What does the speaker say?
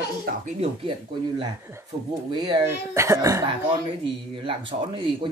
Cũng tạo cái điều kiện coi như là phục vụ với bà con ấy thì làng xóm ấy thì.